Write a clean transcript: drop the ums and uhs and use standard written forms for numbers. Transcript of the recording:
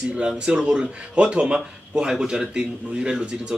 Dirang se e le goreng ga o thoma ko gae ko jarateng no ira dilo tse dingwe tsa.